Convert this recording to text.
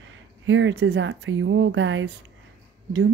Here it is out for you all guys. Do